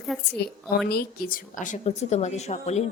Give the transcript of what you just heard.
থাকছে অনেক কিছু। আশা করছি তোমাদের সকলের।